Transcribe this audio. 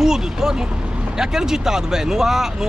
Tudo, todo. É aquele ditado, velho. Não há.